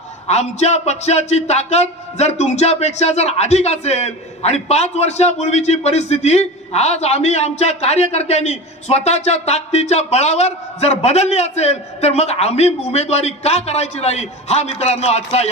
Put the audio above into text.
आमच्या पक्षाची ताकद जर तुमच्यापेक्षा जर अधिक असेल आणि 5 वर्षापूर्वीची परिस्थिती आज आम्ही आमच्या कार्यकर्त्यांनी स्वतःच्या ताकदीच्या बळावर जर बदलली असेल, तर मग आम्ही उमेदवारी का करायची नाही? हा मित्रांनो, आजचा.